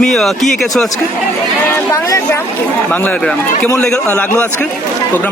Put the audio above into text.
তুমি কি এঁকেছো আজকে? বাংলার গ্রাম। বাংলার গ্রাম। কেমন লাগলো আজকে প্রোগ্রাম?